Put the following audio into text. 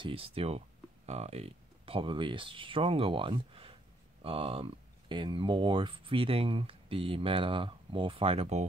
He's still a probably a stronger one, and more feeding the meta, more fightable.